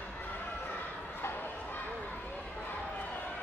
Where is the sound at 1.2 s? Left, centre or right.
Left.